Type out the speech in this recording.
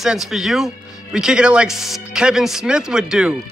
Sense for you. We kicking it like Kevin Smith would do.